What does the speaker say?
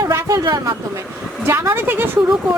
Raffle ড্রয়ের মাধ্যমে জানুয়ারি থেকে শুরু করে।